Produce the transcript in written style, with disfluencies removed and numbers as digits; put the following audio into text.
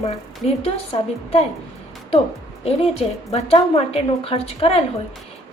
નિર્દોષ સાબિત થાય તો એને જે બચાવ માટેનો ખર્ચ કરેલ હોય.